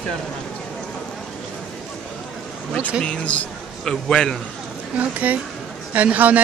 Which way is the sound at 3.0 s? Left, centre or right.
Centre.